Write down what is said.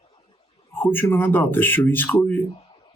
Хочу нагадати, що військові